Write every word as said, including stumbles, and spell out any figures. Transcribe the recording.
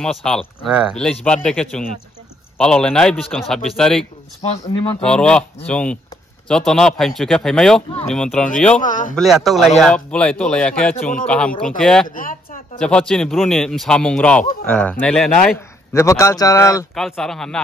Sal village birthday ke chung palolenai biskang ছাব্বিশ তারিখ হরwa chung jotono phaimchuke phaimayo nimantron rio bulai tok laya bulai tok laya ke chung kaham krungke jepho chini bruni msamung rao naile nai jepho cultural culture hanna।